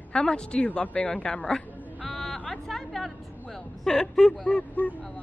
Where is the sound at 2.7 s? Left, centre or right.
Centre.